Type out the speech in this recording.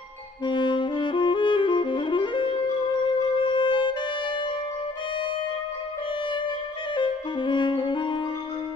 (no speech)